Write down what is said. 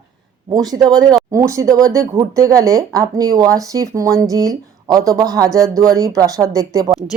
মুর্শিদাবাদে ঘুরতে গেলে আপনি ওয়াসিফ মঞ্জিল অথবা হাজারদুয়ারি প্রাসাদ দেখতে পারেন।